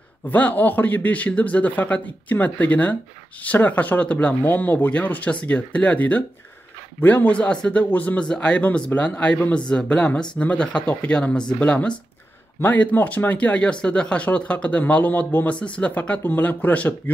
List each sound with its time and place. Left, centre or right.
0.3 s speech: left